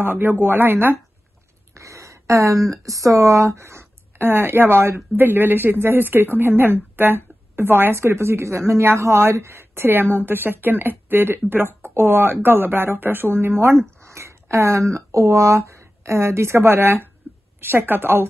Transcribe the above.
Ubehagelig å gå aleine. Så jeg var veldig, veldig sliten, så jeg husker ikke om jeg nevnte hva jeg skulle på sykehuset. Men jeg har 3-månederssjekken etter brokk- og galleblæreoperasjonen i morgen. Og de skal bare sjekke at alt